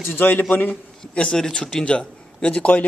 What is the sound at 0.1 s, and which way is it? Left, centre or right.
Speech, left.